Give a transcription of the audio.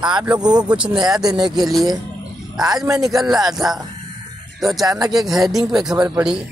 आप लोगों को कुछ नया देने के लिए। आज मैं निकल रहा था तो अचानक एक हेडिंग पे खबर पड़ी।